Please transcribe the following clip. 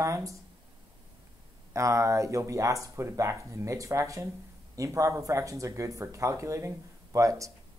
You'll be asked to put it back into mixed fraction. Improper fractions are good for calculating, but